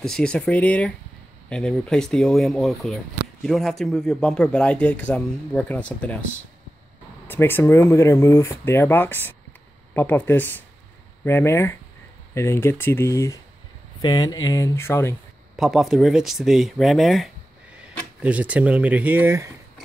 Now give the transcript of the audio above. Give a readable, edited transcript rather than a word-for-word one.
The CSF radiator, and then replace the OEM oil cooler. You don't have to remove your bumper, but I did because I'm working on something else. To make some room, we're going to remove the airbox, pop off this ram air, and then get to the fan and shrouding. Pop off the rivets to the ram air. There's a 10 millimeter here.